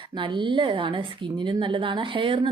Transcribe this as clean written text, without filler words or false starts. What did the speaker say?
നല്ലതാണ്, സ്കിന്നിനും നല്ലതാണ്, ഹെയറിനും.